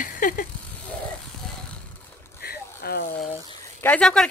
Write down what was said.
Oh. Guys, I've got to